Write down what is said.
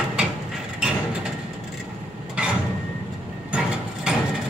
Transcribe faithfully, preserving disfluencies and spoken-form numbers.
(no speech)